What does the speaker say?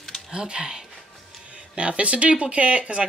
Okay. Now, if it's a duplicate, because I